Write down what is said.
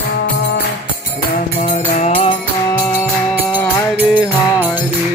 Rama Rama, Hare Hare.